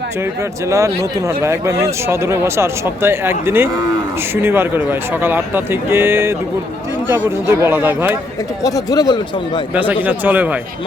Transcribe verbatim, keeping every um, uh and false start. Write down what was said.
জয়পুরহাট জেলার নতুন হাট ভাই, একবার মেন সদরে বসা, আর সপ্তাহে একদিনই শনিবার করে ভাই, সকাল আটটা থেকে দুপুর তিনটা পর্যন্তই বলা যায় ভাই। একটু কথা জোরে বলবেন শাওন ভাই। বেচা কিনা চলে ভাই।